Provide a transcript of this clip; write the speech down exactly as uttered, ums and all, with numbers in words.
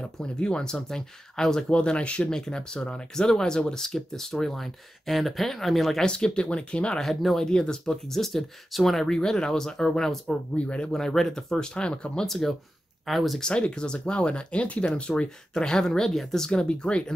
A point of view on something, I was like, well, then I should make an episode on it, because otherwise I would have skipped this storyline. And apparently, I mean, like I skipped it when it came out. I had no idea this book existed. So when I reread it, I was like, or when I was, or reread it, when I read it the first time a couple months ago, I was excited because I was like, wow, an Anti-Venom story that I haven't read yet. This is gonna be great. And